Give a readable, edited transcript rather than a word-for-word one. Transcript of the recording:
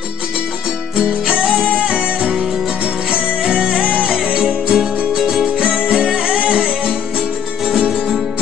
Hey, hey, hey.